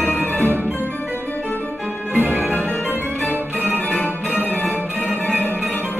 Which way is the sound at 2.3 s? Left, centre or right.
Left.